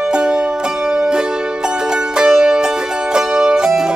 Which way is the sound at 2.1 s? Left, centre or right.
Centre.